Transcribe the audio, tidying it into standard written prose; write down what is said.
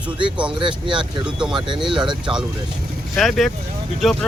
સુધી કોંગ્રેસની આ ખેડૂતો માટેની લડત ચાલુ રહેશે. સાહેબ, એક બીજો.